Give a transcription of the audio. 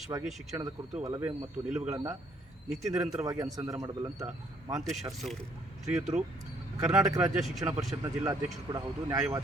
ವಿಶೇಷವಾಗಿ ಶಿಕ್ಷಣದ ಕುರಿತು ಒಲವೇ ಮತ್ತು ನಿಲುವುಗಳನ್ನು ನಿತ್ಯ ನಿರಂತರವಾಗಿ ಅನುಸಂಧಾನ ಮಾಡಬಲ್ಲಂಥ ಮಹಾಂತೇಶ್ ಅರಸು ಅವರು. ಶ್ರೀಯುತರು ಕರ್ನಾಟಕ ರಾಜ್ಯ ಶಿಕ್ಷಣ ಪರಿಷತ್ನ ಜಿಲ್ಲಾ ಅಧ್ಯಕ್ಷರು ಕೂಡ ಹೌದು, ನ್ಯಾಯವಾದಿ.